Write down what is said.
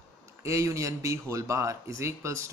A union B whole bar is equals